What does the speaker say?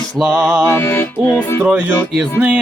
Йшла у строю із ним.